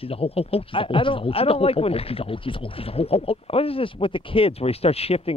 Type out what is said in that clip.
She's a ho ho ho. She's a ho. I don't like when. What is this with the kids where you start shifting?